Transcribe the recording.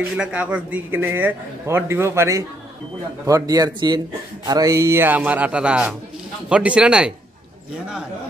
এইবিলাক কাগজ দি কিনেহে ভোট দিব পাৰি, ভোট দিয়াৰ চিন। আৰু এইয়া আমাৰ আটাৰা ভোট দিছে নে নাই?